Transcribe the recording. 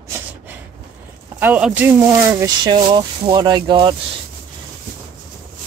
I'll do more of a show off what I got.